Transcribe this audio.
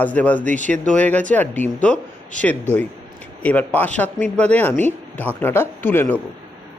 ভাজতে ভাজতেই সেদ্ধ হয়ে গেছে, আর ডিম তো সেদ্ধই। এবার 5-7 মিনিট বাদে আমি ঢাকনাটা তুলে নেব।